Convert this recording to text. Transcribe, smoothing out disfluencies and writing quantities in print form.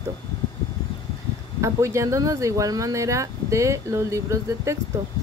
Apoyándonos de igual manera de los libros de texto.